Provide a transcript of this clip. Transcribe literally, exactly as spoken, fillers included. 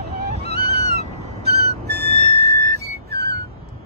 (no speech)